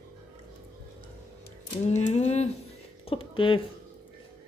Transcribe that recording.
খুব টেস্ট।